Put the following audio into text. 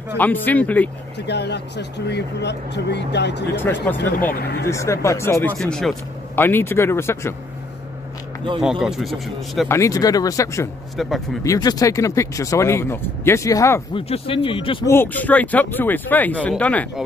I'm simply to gain access to read data. You're trespassing at the moment. You just step back so this can shut. I need to go to reception. No, you can't go to reception. Step I need to go to reception. Step back from me, please. You've just taken a picture, so I need. Not. Yes, you have. We've just seen you. You just walked straight up to his face and done it.